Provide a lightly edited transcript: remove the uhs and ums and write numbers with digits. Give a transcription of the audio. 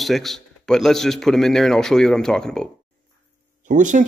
6, but let's just put them in there and I'll show you what I'm talking about. So we're simply